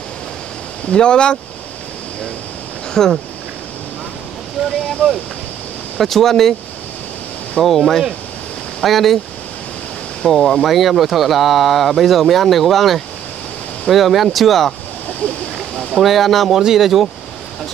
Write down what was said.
Đi đâu đấy bác? Chưa đi em ơi. Các chú ăn đi. Ồ mày. Anh ăn đi. Ồ, mấy anh em đội thợ là bây giờ mới ăn này của bác này. Bây giờ mới ăn trưa à? Hôm nay ăn món gì đây chú?